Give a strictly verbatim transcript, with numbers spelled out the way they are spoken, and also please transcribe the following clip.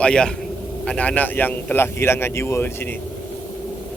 Ayah anak-anak yang telah kehilangan jiwa di sini.